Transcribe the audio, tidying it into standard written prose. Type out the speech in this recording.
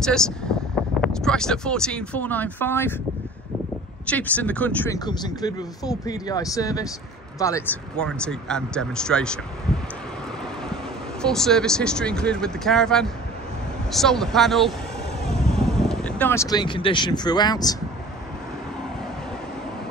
It's priced at 14,495, cheapest in the country, and comes included with a full PDI service, valet, warranty and demonstration. Full service history included with the caravan, solar panel, in nice clean condition throughout.